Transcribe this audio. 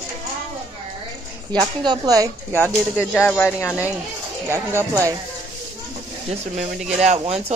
Y'all can go play. Y'all did a good job writing your name. Y'all can go play. Just remember to get out one.